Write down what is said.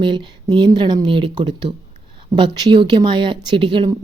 മേൽ നിയന്ത്രണം നേടിക്കൊടുത്തു. ഭക്ഷ്യയോഗ്യമായ ചെടികളും.